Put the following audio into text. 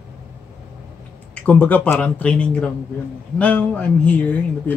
Kumbaga parang training ground ko yun eh. Now, I'm here in the